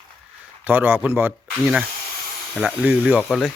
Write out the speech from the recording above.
ถอดออกเพิ่นบอกนี่นะ นั่นละ รื้อออกก่อนเลย